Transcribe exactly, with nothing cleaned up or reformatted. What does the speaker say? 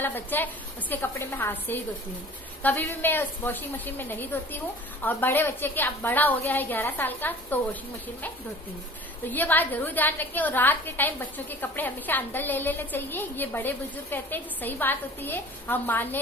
बच्चा है उसके कपड़े मैं हाथ से ही धोती हूँ, कभी भी मैं वॉशिंग मशीन में नहीं धोती हूँ। और बड़े बच्चे के अब बड़ा हो गया है ग्यारह साल का तो वॉशिंग मशीन में धोती हूँ। तो ये बात जरूर ध्यान रखें। और रात के टाइम बच्चों के कपड़े हमेशा अंदर ले लेने चाहिए, ये बड़े बुजुर्ग कहते हैं जो सही बात होती है, हम मानने।